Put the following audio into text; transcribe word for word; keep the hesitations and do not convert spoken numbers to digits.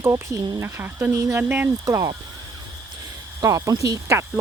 โกพิงนะคะ ตัวนี้เนื้อแน่นกรอบ กรอบบางทีกัด